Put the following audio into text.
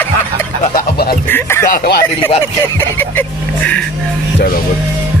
Sabar. Wani liwat. Coba.